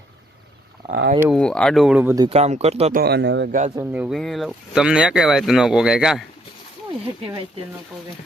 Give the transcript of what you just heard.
આ એવું આડું બધું કામ કરતો હતો અને હવે ગાજર ને એવું વીણી લઉં. તમને એકેય વાત ન પોગાય કા? કહેવાય તે ન પોગે.